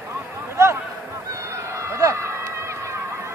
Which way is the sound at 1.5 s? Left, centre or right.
Right.